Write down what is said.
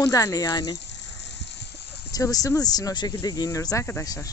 Moderne yani. Çalıştığımız için o şekilde giyiniyoruz arkadaşlar.